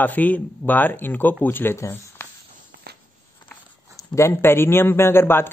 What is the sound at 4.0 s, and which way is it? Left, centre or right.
Speech, left.